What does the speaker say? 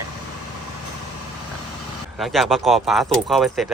หลังจากประกอบฝาสูบเข้าไปเสร็จ